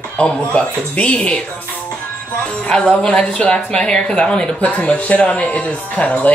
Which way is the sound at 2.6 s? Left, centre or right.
Centre.